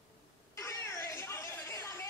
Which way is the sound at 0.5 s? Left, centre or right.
Left.